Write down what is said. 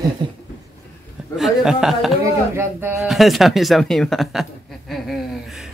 Sami-sami mah.